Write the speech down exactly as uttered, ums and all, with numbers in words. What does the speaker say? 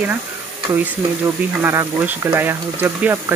ना। तो इसमें जो भी हमारा गोश्त गलाया हो, जब भी आप।